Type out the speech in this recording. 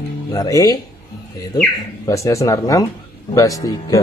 Senar E yaitu bassnya senar 6, bass 3.